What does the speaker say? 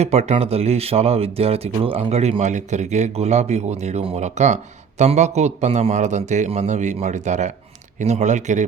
ಪಟ್ಟಣದಲ್ಲಿ ಶಾಲಾ ವಿದ್ಯಾರ್ಥಿಗಳು ಅಂಗಡಿ ಮಾಲೀಕರಿಗೆ ಗುಲಾಬಿ ಹೂ ನೀಡುವ ಮೂಲಕ ತಂಬಾಕು ಉತ್ಪನ್ನ ಮಾರದಂತೆ ಮನವಿ ಮಾಡಿದ್ದಾರೆ. ಇನ್ನು ಹೊಳಲ್ಕೆರೆ.